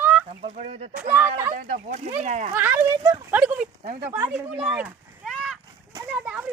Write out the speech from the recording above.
ચંપલ પડ્યું હોય તો તમે આલો, તમે તો પોટલી પીને આયા. મારું એ તો પડી ગુમી. તમે તો પોટલી પીને આયા. અલા.